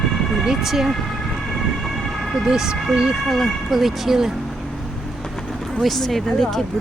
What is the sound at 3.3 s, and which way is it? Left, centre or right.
Speech, centre.